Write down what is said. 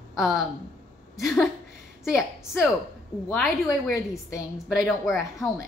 So why do I wear these things, but I don't wear a helmet?